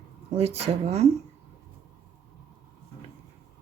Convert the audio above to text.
Лицьова.